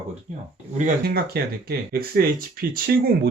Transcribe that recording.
거든요. 우리가 생각해야 될 게 XHP70.